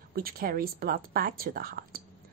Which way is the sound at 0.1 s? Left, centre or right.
Right.